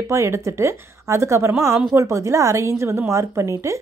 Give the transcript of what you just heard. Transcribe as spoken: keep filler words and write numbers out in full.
எடுத்துட்டு அதுக்கப்புறமா ஆம்ஹோல் பகுதியில் அரை இன்ச்சு வந்து மார்க் பண்ணிவிட்டு.